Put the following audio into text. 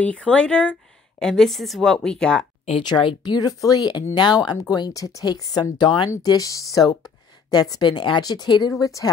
Week later, and this is what we got. It dried beautifully, and now I'm going to take some Dawn dish soap that's been agitated with